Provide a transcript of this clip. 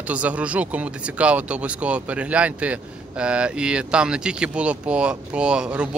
То загружу, кому буде цікаво, то обов'язково перегляньте. І там не тільки було по роботі.